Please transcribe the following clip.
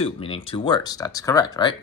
Meaning two words. That's correct, right?